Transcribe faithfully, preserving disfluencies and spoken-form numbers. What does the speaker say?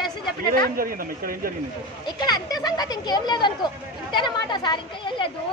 చెప్పినట్ట. ఏం జరిగిందమ్మా ఇక్కడ? ఏం జరిగింది? ఇక్కడ అంతే సంగతి, ఇంకేం లేదు అనుకో, ఇంతేనమాట సార్, ఇంకా ఏం లేదు.